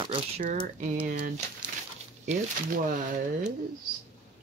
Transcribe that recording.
Real sure. And it was